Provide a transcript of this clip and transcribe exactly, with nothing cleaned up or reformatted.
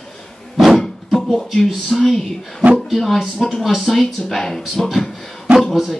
But what do you say? What did I? What do I say to Babs? What, what do I say?